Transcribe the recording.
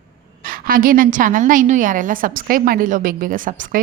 ಹಾಗೆ ನನ್ನ ಚಾನಲ್ನ ಇನ್ನೂ ಯಾರೆಲ್ಲ ಸಬ್ಸ್ಕ್ರೈಬ್ ಮಾಡಿಲ್ಲೋ ಬೇಗ ಬೇಗ ಸಬ್ಸ್ಕ್ರೈಬ್.